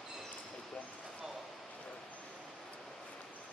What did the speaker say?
Hey, Ken.